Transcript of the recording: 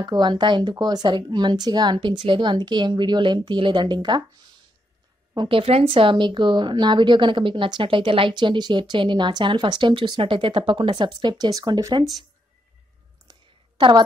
నాకు అంతా ఎందుకో సరి మంచిగా అనిపించలేదు, అందుకే ఏం వీడియోలు ఏం తీయలేదండి ఇంకా. ఓకే ఫ్రెండ్స్, మీకు నా వీడియో కనుక మీకు నచ్చినట్లయితే లైక్ చేయండి, షేర్ చేయండి. నా channel first time చూసినట్టయితే తప్పకుండా సబ్స్క్రైబ్ చేసుకోండి ఫ్రెండ్స్. తర్వాత.